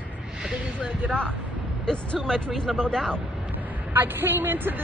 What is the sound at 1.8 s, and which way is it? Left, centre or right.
Speech, left.